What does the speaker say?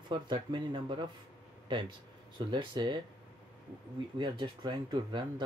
For that many number of times. So let's say we are just trying to run the